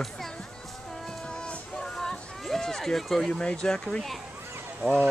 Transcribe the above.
That's a scarecrow you made, Zachary? Yeah. Oh.